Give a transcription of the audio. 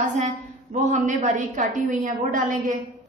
हैं वो हमने बारीक काटी हुई हैं, वो डालेंगे।